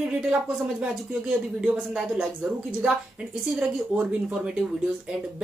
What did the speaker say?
Detail आपको समझ में आ चुकी होगी। यदि वीडियो पसंद आए तो लाइक जरूर कीजिएगा एंड इसी तरह की और भी informative videos and.